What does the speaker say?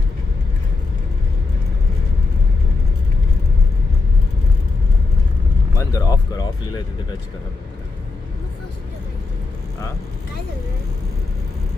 बंद कर, ऑफ कर. ऑफ लिहिलंय तिथे, टच कर. मग कसं ठेवायचं? हा. काय झालं?